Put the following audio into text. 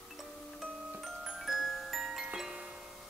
(no speech)